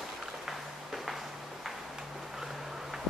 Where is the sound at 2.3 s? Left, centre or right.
Centre.